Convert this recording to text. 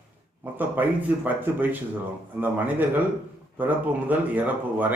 மொத்தம் பயிற்சி 10 பயிற்சி சொல்லுவோம். அந்த மனிதர்கள் பிறப்பு முதல் இறப்பு வரை.